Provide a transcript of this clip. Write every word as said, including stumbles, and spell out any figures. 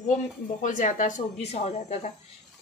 वो बहुत ज़्यादा सोगी सा हो जाता था।